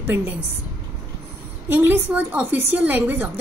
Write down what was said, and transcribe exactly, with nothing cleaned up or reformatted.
Independence. English was official language of the